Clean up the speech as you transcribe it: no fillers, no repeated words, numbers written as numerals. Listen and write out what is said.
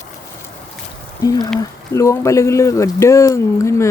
นี่นะคะล้วงไปลึกๆก็เด้งขึ้นมา